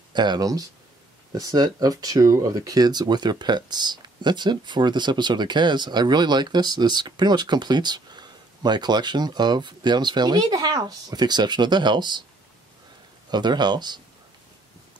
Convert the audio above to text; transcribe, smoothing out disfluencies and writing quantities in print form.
Addams, the set of two of the kids with their pets. That's it for this episode of the Kaz. I really like this. This pretty much completes my collection of the Addams Family. You need the house. With the exception of the house. Of their house.